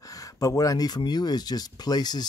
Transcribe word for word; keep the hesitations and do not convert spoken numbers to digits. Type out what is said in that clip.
But what I need from you is just places.